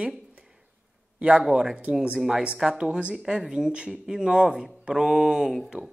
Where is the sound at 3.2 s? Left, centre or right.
Centre.